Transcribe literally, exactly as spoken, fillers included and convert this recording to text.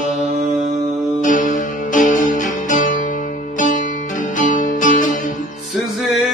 Sizi.